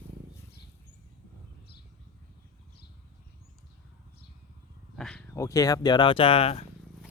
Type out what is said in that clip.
อ่ะโอเคครับ เดี๋ยวเราจะ